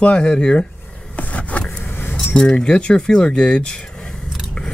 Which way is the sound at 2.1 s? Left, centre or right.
Centre.